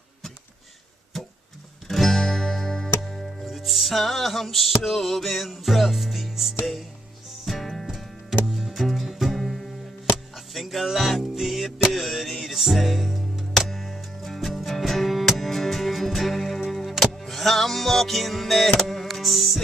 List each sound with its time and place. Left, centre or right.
1.9 s music: centre
3.1 s music: centre